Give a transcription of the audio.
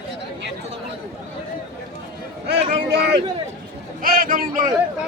এই কামরুল ভাই, এই কামরুল ভাই।